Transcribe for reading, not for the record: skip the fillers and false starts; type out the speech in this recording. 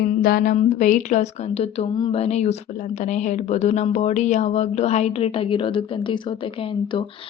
ನಮ್ಮ ವೆಯ್ಟ್ ಲಾಸ್ಗಂತೂ ತುಂಬಾ ಯೂಸ್ಫುಲ್ ಅಂತಲೇ ಹೇಳ್ಬೋದು. ನಮ್ಮ ಬಾಡಿ ಯಾವಾಗಲೂ ಹೈಡ್ರೇಟ್ ಆಗಿರೋದಕ್ಕಂತೂ ಈ ಸೌತೆಕಾಯಿ ಅಂತೂ.